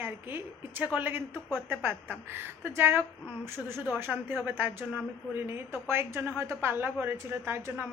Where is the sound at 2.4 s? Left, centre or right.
Right.